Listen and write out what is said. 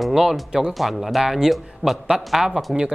Ngon cho cái khoản là đa nhiệm, bật tắt app và cũng như cái.